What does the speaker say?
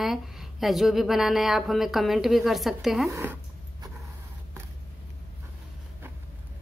है या जो भी बनाना है आप हमें कमेंट भी कर सकते हैं।